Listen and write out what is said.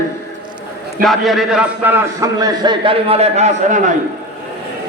কাদিয়ানীদের আস্তানার সামনে সেই কালিমা লেখা আছে না নাই?